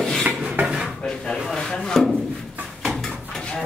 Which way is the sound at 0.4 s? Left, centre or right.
Right.